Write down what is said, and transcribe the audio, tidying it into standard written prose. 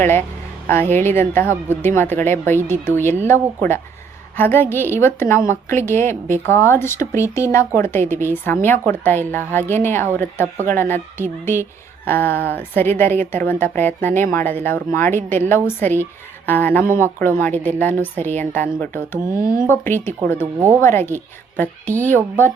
ಹೇಳಿದಂತಹ ಬುದ್ಧಿಮಾತುಗಳೇ, ಬೈದಿದ್ದು ಎಲ್ಲವೂ ಕೂಡ. ಹಾಗಾಗಿ ಇವತ್ತು ನಾವು ಮಕ್ಕಳಿಗೆ ಬೇಕಾದಷ್ಟು ಪ್ರೀತಿನ ಕೊಡ್ತಾ ಇದ್ದೀವಿ, ಸಮಯ ಕೊಡ್ತಾ ಇಲ್ಲ. ಹಾಗೆಯೇ ಅವರ ತಪ್ಪುಗಳನ್ನು ತಿದ್ದಿ ಸರಿದಾರಿಗೆ ತರುವಂಥ ಪ್ರಯತ್ನನೇ ಮಾಡೋದಿಲ್ಲ. ಅವ್ರು ಮಾಡಿದ್ದೆಲ್ಲವೂ ಸರಿ, ನಮ್ಮ ಮಕ್ಕಳು ಮಾಡಿದ್ದೆಲ್ಲನೂ ಸರಿ ಅಂತ ಅಂದ್ಬಿಟ್ಟು ತುಂಬ ಪ್ರೀತಿ ಕೊಡೋದು ಓವರಾಗಿ ಪ್ರತಿಯೊಬ್ಬ.